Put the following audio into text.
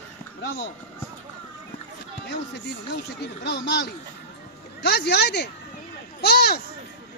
Bravo. Ne u sredinu, ne u sredinu, bravo, mali. Gazi, ajde! Pas!